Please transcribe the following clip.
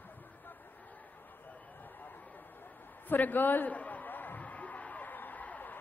For a girl.